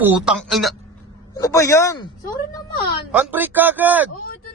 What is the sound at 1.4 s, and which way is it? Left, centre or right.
Speech, centre.